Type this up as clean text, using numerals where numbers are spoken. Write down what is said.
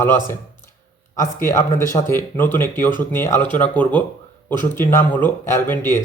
ভালো আছেন। আজকে আপনাদের সাথে নতুন একটি ওষুধ নিয়ে আলোচনা করব। ওষুধটির নাম হলো অ্যালবেন ডিএস।